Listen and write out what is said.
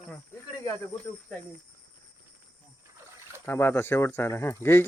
इकडे घ्या आता गोटे उपसायले. थांबा, आता शेवटचा आला. हा, घे.